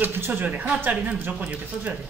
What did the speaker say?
붙여줘야 돼. 하나짜리는 무조건 이렇게 써줘야 돼요.